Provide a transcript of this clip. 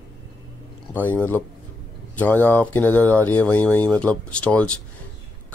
भाई मतलब जहाँ जहाँ आपकी नज़र आ रही है वहीं वहीं मतलब स्टॉल्स।